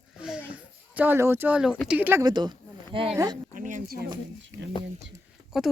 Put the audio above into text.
চলো চলো, টিকিট লাগবে তো? হ্যাঁ, আমি আনছি, আমি আনছি, আমি আনছি। কত?